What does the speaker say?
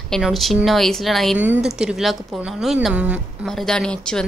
என்னோடய சின்ன வயசில் நான் எந்த திருவிழாவுக்கு போனாலும் இந்த மருதாணி அச்சு வந்து.